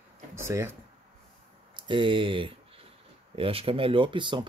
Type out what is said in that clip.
Certo? Eu acho que a melhor opção.